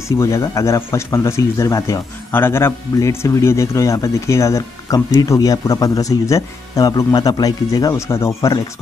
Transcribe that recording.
Receive हो जाएगा अगर आप फर्स्ट 1500 यूज़र में आते हो। और अगर आप लेट से वीडियो देख रहे हो, यहाँ पर देखिएगा अगर कंप्लीट हो गया पूरा 1500 यूज़र तब आप लोग मत अप्लाई कीजिएगा, उसका बाद ऑफर।